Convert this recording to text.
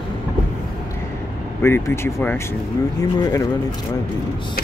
Rated PG for action, rude humor, and a running time. Peace.